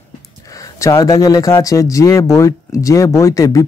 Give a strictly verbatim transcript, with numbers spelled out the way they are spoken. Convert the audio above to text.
চার দাগে লেখা আছে যে বই যে বইতে।